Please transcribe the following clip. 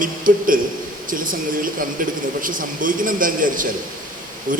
പണിപ്പെട്ട് ചില സംഗതികൾ കണ്ടെടുക്കുന്നത്. പക്ഷെ സംഭവിക്കുന്നത് എന്താണെന്ന് വിചാരിച്ചാൽ ഒരു